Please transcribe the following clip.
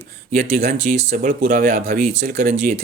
या तिघांची सबळ पुराव्याअभावी इचलकरंजी येथील.